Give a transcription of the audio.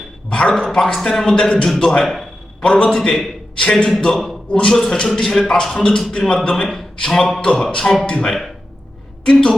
ভারত ও পাকিস্তানের মধ্যে একটা যুদ্ধ হয়। পরবর্তীতে সে যুদ্ধ 1966 সালে তাশখন্দ চুক্তির মাধ্যমে সমাপ্তি হয়। কিন্তু